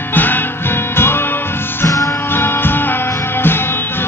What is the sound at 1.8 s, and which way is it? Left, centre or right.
Music, left.